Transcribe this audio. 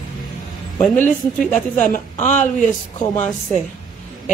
When mi listen to it, that is why mi always come and seh,